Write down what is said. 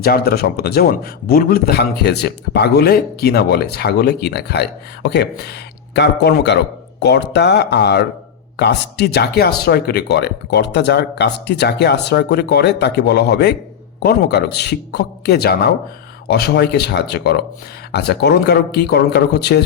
যার দ্বারা সম্পন্ন। যেমন বুলবুলি ধান খেয়েছে, পাগলে কি না বলে, ছাগলে কি না খায়। ওকে, কার কর্মকারক? কর্তা আর কাজটি যাকে আশ্রয় করে করে, কর্তা যার কাজটি যাকে আশ্রয় করে করে তাকে বলা হবে কর্মকারক। শিক্ষককে জানাও, অসহায়কে সাহায্য করো। আচ্ছা, করণকারক কি? করণকারক হচ্ছে